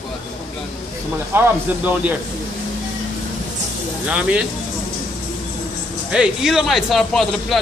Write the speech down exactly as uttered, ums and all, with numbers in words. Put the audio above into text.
Some of the Arabs them down there. You know what I mean? Hey, Elamites are part of the plan.